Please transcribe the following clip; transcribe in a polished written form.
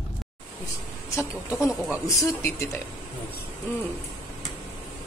さっき男の子が薄って言ってたよ。うん。